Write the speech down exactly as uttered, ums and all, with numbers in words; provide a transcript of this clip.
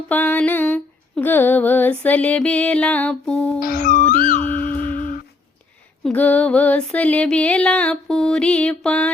पान गवसले बेलापुरी, गवसले बेलापुरी पान.